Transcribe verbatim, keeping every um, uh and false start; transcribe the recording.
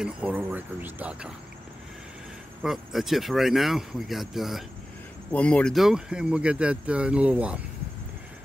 Auto Wreckers dot com. Well, that's it for right now. We got uh, one more to do, and we'll get that uh, in a little while.